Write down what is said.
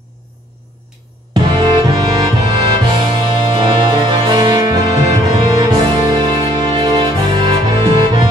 (no speech)